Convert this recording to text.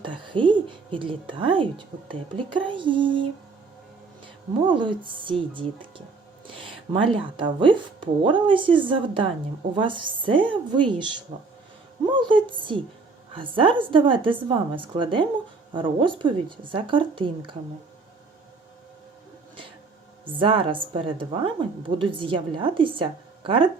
Птахи відлітають у теплі краї. Молодці, дітки! Малята, ви впорались із завданням, у вас все вийшло. Молодці! А зараз давайте з вами складемо розповідь за картинками. Зараз перед вами будуть з'являтися картинки.